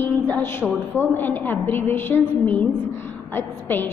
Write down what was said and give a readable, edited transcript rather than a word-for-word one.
Means a short form and abbreviations means expansion.